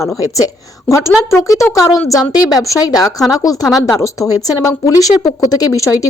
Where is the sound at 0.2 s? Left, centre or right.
Centre.